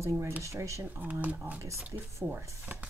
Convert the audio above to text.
Registration on August the 4th.